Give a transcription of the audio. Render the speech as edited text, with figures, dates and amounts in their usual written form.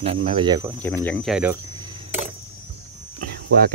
Nên mà bây giờ cô anh chị mình vẫn chơi được. Qua.